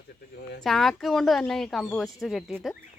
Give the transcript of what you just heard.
ചാക്ക് കൊണ്ട് തന്നെ ഈ കമ്പ് വെച്ചിട്ട് കെട്ടിയിട്ട്.